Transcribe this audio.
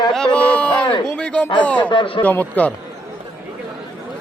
এবং ভূমিকম্প। চমৎকার।